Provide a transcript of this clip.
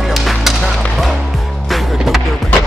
Take a dope.